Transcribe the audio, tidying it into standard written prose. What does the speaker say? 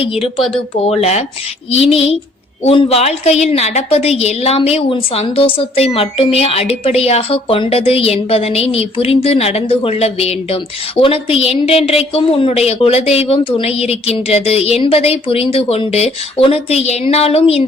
இருப்பது போல இனி உன் வாழ்க்கையில் நடப்பது எல்லாமே உன் சந்தோஷத்தை மட்டுமே அடிப்படையாக கொண்டது என்பதனை நீ புரிந்து நடந்து கொள்ள வேண்டும். உனக்கு என்றென்றைக்கும் உன்னுடைய குலதெய்வம் துணை இருக்கின்றது என்பதை புரிந்து கொண்டு உனக்கு என்னாலும் இந்த